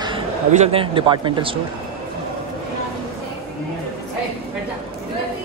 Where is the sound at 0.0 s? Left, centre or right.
Centre.